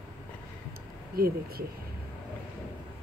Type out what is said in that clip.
ये देखिए।